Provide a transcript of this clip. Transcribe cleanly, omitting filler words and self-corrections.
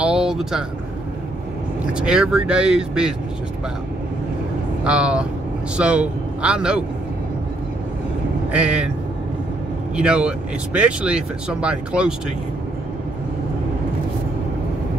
All the time. It's every day's business, just about. So I know. And, you know, especially if it's somebody close to you.